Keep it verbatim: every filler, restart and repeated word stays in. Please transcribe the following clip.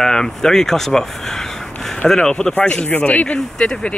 Um, I think it costs about, I don't know, I'll put the prices on the link. Stephen did a video.